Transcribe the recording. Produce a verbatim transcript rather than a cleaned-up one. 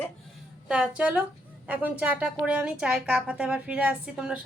তা চলো এখন চাটা করে আনি, চায়ের কাপ হাতে আবার ফিরে আসছি। তোমরা।